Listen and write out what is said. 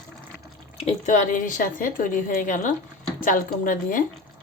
এই তো, আর এরই সাথে তৈরি হয়ে গেল চাল কুমড়া দিয়ে।